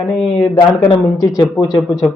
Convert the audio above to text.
కానీ దానికన్నా మించి చెప్పు చెప్పు చెప్పు.